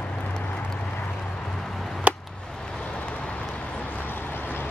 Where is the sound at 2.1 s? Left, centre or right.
Right.